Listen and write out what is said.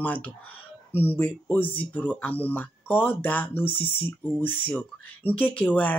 Mmadụ mgbe o zipụrụ amụma ka ọ daa n'osisi owu silk nke kewara.